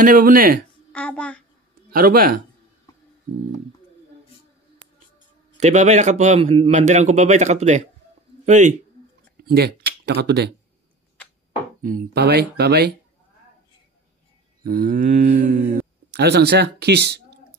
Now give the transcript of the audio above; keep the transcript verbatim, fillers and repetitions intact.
Ne babu ne? Aba. Aroba? De bye bye dakat po mandirang ko bye bye dakat po de. Hey. De, dakat po de. Hmm, bye bye, bye bye. Hmm. Aro sangsa kiss.